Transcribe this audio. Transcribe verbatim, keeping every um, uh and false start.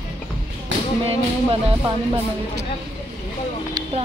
मैंने नहीं बनाया, पानी बनाया।